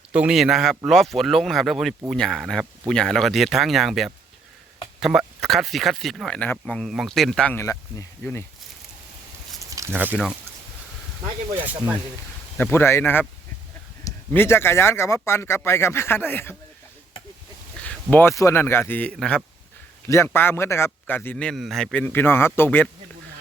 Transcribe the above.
ตรงนี้นะครับล้อฝนลงนะครับแล้วผมนี่ปูหญ้านะครับ ปูหญ้าแล้วก็เททางยางแบบ ธรรมคลาสสิกคลาสสิกหน่อยนะครับมองมองเต้นตั้งนี่แหละนี่อยู่นี่ นะครับพี่น้อง มากินบ่อยากกลับบ้านเลย แต่ผู้ใดนะครับ มีจักรยานกลับมาปั่นกลับไปกลับมาได้ครับ บ่อส่วนนั้นกะสินะครับ เลี้ยงปลาเหมือนนะครับกะสิเน้นให้เป็นพี่น้องเขาตกเบ็ด